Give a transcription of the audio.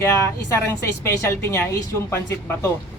Kaya isa rin sa specialty niya is yung pansit bato.